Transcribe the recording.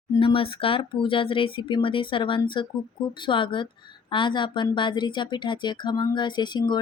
नमस्कार, पूजाज रेसिपीमध्ये सर्वांचं खूप खूप स्वागत. आज आपण बाजरीच्या पिठाचे खमंग असे शिंगोळे.